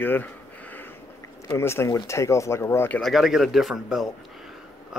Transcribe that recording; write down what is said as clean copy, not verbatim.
Good. And this thing would take off like a rocket. I got to get a different belt.